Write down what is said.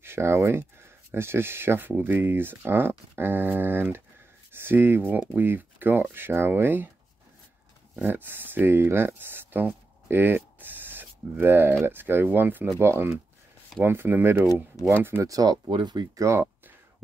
shall we? Let's just shuffle these up and see what we've got, shall we? Let's see. Let's stop it there. Let's go one from the bottom, one from the middle, one from the top. What have we got?